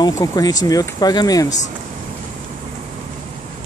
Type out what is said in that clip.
Um concorrente meu que paga menos.